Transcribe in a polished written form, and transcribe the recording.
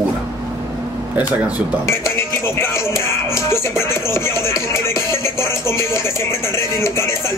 Esa canción está. Me están equivocados now. Yo siempre estoy rodeado de truques y de gentes que corren conmigo, que siempre están ready, nunca.